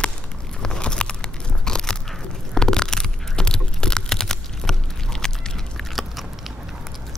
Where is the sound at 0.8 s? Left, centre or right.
Centre.